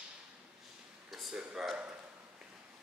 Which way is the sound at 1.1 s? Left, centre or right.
Centre.